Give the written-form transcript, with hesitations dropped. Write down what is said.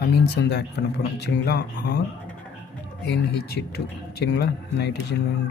Amines வந்து add பண்ண போகிறோம், சரிங்களா? RNH2, சரிங்களா? நைட்ரஜன்.